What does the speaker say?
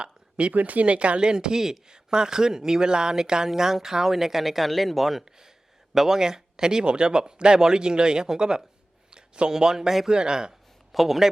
มีพื้นที่ในการเล่นที่มากขึ้น มีเวลาในการง้างเท้าในการเล่นบอล แบบว่าไงแทนที่ผมจะแบบได้บอลแล้วยิงเลยอย่างเงี้ยผมก็แบบ ส่งบอลไปให้เพื่อนพอผมได้